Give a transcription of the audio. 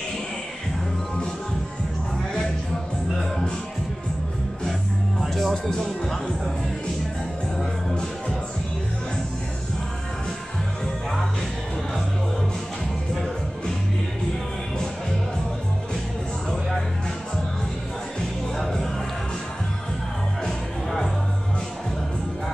Če ostaje samo.